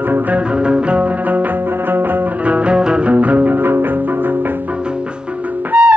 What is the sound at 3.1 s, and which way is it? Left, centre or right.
Music, right.